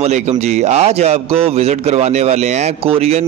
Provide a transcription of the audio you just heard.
वालेकुम जी। आज आपको विज़िट करवाने वाले हैं कोरियन।